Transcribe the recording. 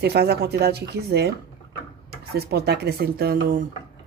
Você faz a quantidade que quiser. Vocês podem estar acrescentando.